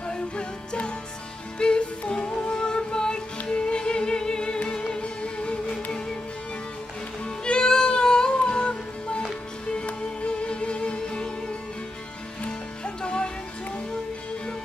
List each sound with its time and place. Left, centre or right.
0.0 s music: left
5.9 s music: centre
7.2 s music: left
12.4 s music: left